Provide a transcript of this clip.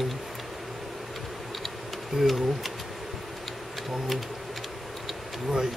Bill of Rights.